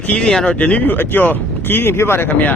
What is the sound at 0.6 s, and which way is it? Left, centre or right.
Speech, centre.